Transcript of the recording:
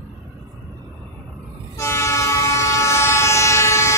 (no speech)